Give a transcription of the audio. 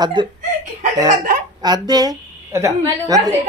అద్దే అదే.